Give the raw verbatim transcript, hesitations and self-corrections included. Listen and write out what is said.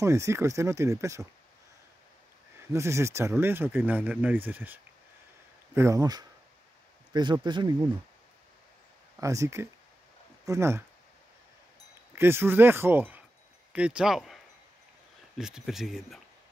Jovencico, este no tiene peso. No sé si es charolés o qué narices es. Pero vamos, peso, peso ninguno. Así que, pues nada. Que sus dejo. Que chao. Le estoy persiguiendo.